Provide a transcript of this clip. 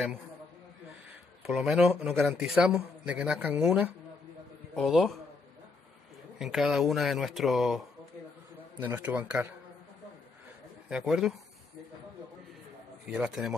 Por lo menos nos garantizamos de que nazcan una o dos en cada una de nuestro bancal. ¿De acuerdo? Y ya las tenemos.